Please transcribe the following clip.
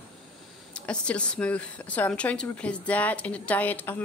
It's still smooth. So I'm trying to replace that in the diet of